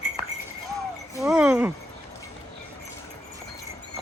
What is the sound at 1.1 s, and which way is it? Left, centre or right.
Speech, centre.